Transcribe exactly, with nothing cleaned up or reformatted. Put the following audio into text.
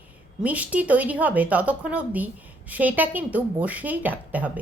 মিষ্টি তৈরি হবে ততক্ষণ অবধি সেটা কিন্তু বসিয়েই রাখতে হবে।